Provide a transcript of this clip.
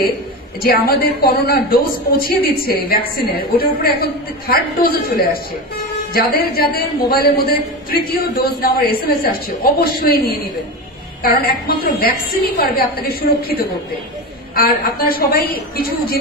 যে আমাদের corona dose পৌঁছিয়ে দিচ্ছে ভ্যাকসিনের, ওটার উপরে এখন থার্ড ডোজও চলে আসছে। যাদের যাদের মোবাইলের মধ্যে তৃতীয় ডোজ নেওয়ার SMS আসছে, অবশ্যই নিয়ে নেবেন, কারণ একমাত্র ভ্যাকসিনই পারবে আপনাকে সুরক্ষিত করতে। আর আপনারা সবাই কিছু।